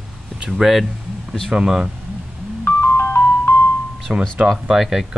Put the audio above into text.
It's red. It's from a stock bike I